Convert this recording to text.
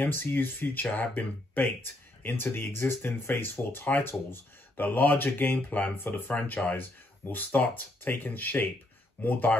MCU's future have been baked into the existing Phase 4 titles, the larger game plan for the franchise will start taking shape more